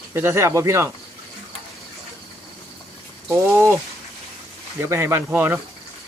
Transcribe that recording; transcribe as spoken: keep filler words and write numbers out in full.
เป็นตาแซ่บบ่พี่น้อง โอ้ เดี๋ยวไปให้บ้านพ่อเนาะ